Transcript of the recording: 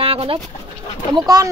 Ba con ốc. Có một con.